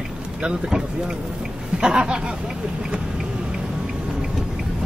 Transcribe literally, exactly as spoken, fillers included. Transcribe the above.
Ya no te conocía, ¿verdad?